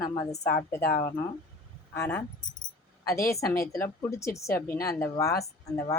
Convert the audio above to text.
நம்ம அதை சாப்பிட்டு தான் ஆகணும். ஆனால் அதே சமயத்தில் பிடிச்சிருச்சு அப்படின்னா அந்த.